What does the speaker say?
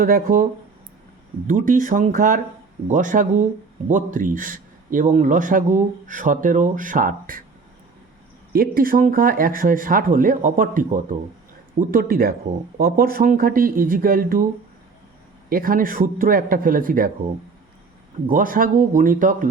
দেখো, দুটি সংখ্যার গসাগু 32 এবং লসাগু 17 60। একটি সংখ্যা 160 হলে অপরটি কত? উত্তরটি দেখো, অপর সংখ্যাটি is equal to, এখানে সূত্র একটা ফেলেছি দেখো, গসাগু গুণিতক।